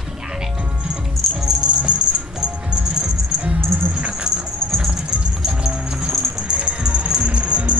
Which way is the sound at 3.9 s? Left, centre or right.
Right.